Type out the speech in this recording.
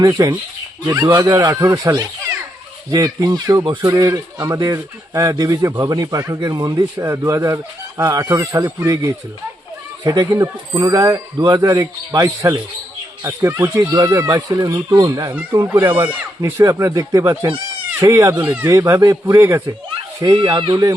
শুনেছেন যে 2018 সালে যে 300 বছরের আমাদের দেবী যে ভবানী পাঠকের মন্দির 2018 সালে পুড়ে গিয়েছিল, সেটা কিন্তু পুনরায় 2022 সালে, আজকে 25, 2022 সালে নতুন করে আবার নিশ্চয়ই আপনারা দেখতে পাচ্ছেন সেই আদলে যেভাবে পুড়ে গেছে সেই আদলে।